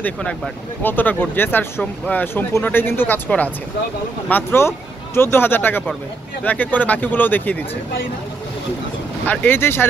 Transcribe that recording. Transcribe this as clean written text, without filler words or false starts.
দেখুন একবার কতটা গর্জিয়াস, আর সম্পূর্ণটাই কিন্তু কাজ করা আছে। মাত্র 14,000 টাকা পড়বে। তো এক এক করে বাকিগুলোও দেখিয়ে দিচ্ছি। আর এই যে শাড়ি।